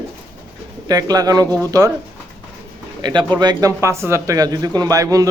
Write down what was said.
Tag লাগানো কবুতর, এটা পড়বে একদম 5000 টাকা। যদি কোনো ভাই বন্ধু।